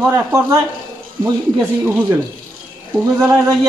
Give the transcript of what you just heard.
পর এক পর্যায়ে মুই গেছি উপজেলায় যাইয়ে।